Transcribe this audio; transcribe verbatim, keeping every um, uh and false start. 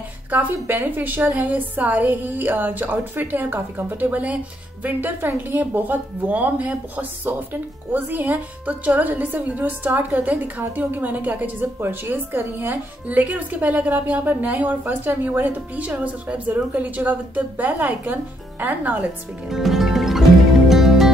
काफ़ी बेनिफिशियल हैं ये सारे ही जो आउटफिट हैं, काफ़ी कंफर्टेबल हैं, विंटर फ्रेंडली हैं, बहुत वार्म है, बहुत soft and Cozi हैं। तो चलो जल्दी से वीडियो स्टार्ट करते हैं, दिखाती हूँ कि मैंने क्या क्या चीज़ें परचेज करी हैं। लेकिन उसके पहले अगर आप यहाँ पर नए हो और first time viewer हैं तो प्लीज चैनल को सब्सक्राइब जरूर कर लीजिएगा with the bell icon. And now let's begin.